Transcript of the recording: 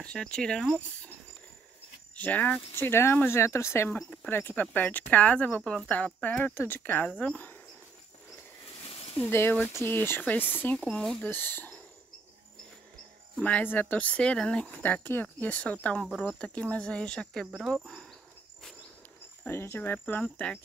Já tiramos, já trouxemos para aqui para perto de casa. Vou plantar ela perto de casa. Deu aqui, acho que foi 5 mudas. Mais a touceira, né? Que tá aqui, eu ia soltar um broto aqui, mas aí já quebrou. A gente vai plantar aqui.